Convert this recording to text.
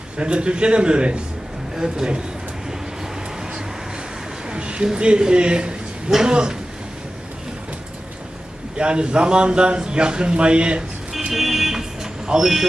Sen de Türkçe'de mi öğrencisin? Evet. Peki. Şimdi bunu yani zamandan yakınmayı, alışılmış.